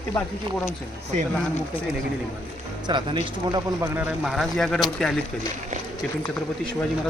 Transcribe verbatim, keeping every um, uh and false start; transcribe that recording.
ते बाकीचे godown same आहे, फक्त लहान मोठ्या केल्या गेलेली इमारत. चला, आता नेक्स्ट पॉईंट आपण बघणार आहे, महाराज या गडावरती आलेत कधी, तिथून छत्रपती शिवाजी महाराज.